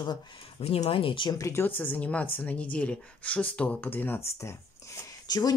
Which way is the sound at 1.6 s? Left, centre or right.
Left.